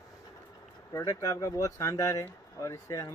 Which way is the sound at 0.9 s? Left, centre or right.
Left.